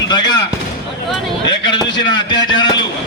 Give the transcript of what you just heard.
దగ, ఎక్కడ చూసినా అత్యాచారాలు.